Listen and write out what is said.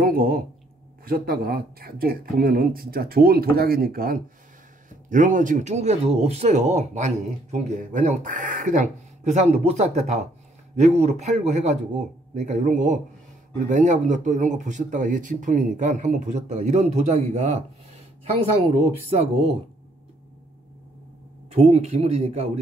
이런 거 보셨다가 나중에 보면은 진짜 좋은 도자기니까 이런 건 지금 중국에도 없어요. 많이 좋은 게. 왜냐면 다 그냥 그 사람도 못 살 때 다 외국으로 팔고 해가지고. 그러니까 이런 거 우리 매니아분들 또 이런 거 보셨다가 이게 진품이니까 한번 보셨다가 이런 도자기가 상상으로 비싸고 좋은 기물이니까 우리.